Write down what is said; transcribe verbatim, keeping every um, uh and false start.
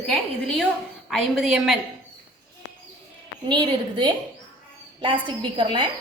இதுலேயும் ஐம்பது எம்எல் நீர் இருக்குது பிளாஸ்டிக் பீக்கரில்.